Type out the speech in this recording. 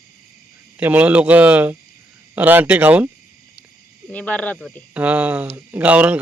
त्यामुळं लोक रानटे खाऊन निबार राहत होते. हां, गावरान.